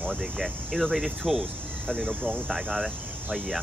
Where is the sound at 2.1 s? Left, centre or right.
Right.